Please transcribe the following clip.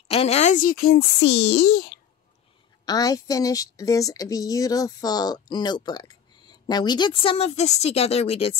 And as you can see, I finished this beautiful notebook. Now, we did some of this together. We did